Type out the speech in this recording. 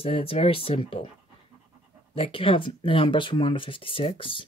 It's very simple. Like you have the numbers from 1 to 56.